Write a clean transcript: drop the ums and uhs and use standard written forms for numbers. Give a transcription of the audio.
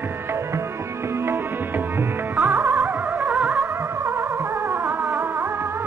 (no speech)